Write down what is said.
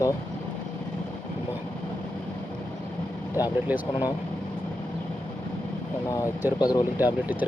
అమ్మా, ట్యాబ్లెట్లు వేసుకున్నాను. మొన్న ఇచ్చారు, 10 రోజులకి ట్యాబ్లెట్ ఇచ్చారు.